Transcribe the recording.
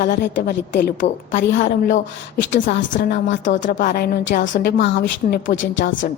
Colour అయితే మరి తెలుపు. పరిహారంలో విష్ణు సహస్రనామ స్తోత్ర పారాయణం చేయాల్సి ఉంటే మహావిష్ణుని పూజించాల్సి ఉంటుంది.